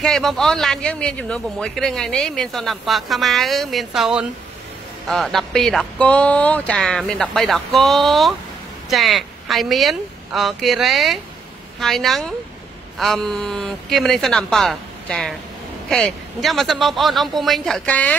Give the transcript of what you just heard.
OK បងប្អូនឡានយើងមានចំនួន6គ្រឿងថ្ងៃនេះមាន017ខ្មៅមាន0 12ដកោចាមាន13ដកោចាហើយមានគីរ៉េហើយនឹងគីមនី017ចា។ OK អញ្ចឹងបើសិនបងប្អូនអ៊ំពូមីងត្រូវការ។